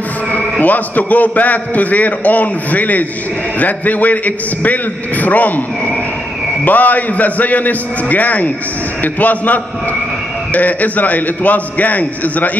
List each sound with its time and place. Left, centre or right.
0.3 s a man's voice: left
6.6 s a man's voice: left